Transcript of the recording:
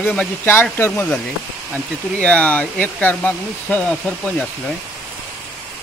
माझी 4 टर्म जाले आनी तितूर एक टर्माक मी सरपंच आसलोय.